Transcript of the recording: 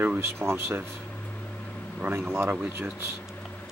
Responsive, running a lot of widgets.